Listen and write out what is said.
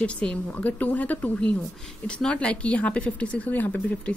Same हो। अगर 2 है तो 2 ही हो। It's not like कि यहाँ पे 56 है तो यहाँ पे भी 56।